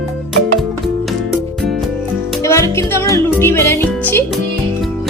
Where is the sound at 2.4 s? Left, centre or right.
Centre.